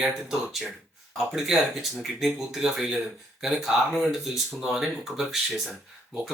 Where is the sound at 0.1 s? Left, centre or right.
Centre.